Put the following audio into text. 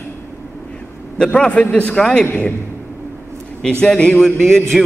The Prophet described him. He said he would be a Jew.